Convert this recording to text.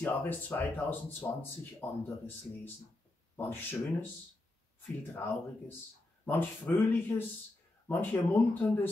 Jahres 2020 anderes lesen. Manch Schönes, viel Trauriges, manch Fröhliches, manch Ermunterndes.